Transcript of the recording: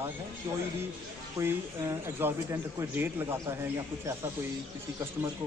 है। कोई भी कोई एग्जॉर्बिटेंट कोई रेट लगाता है या कुछ ऐसा कोई किसी कस्टमर को।